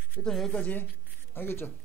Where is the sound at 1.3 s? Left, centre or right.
Left.